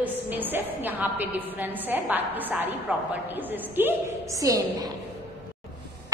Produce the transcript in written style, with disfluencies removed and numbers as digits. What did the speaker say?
इसमें सिर्फ यहाँ पे डिफरेंस है, बाकी सारी प्रॉपर्टीज इसकी सेम है।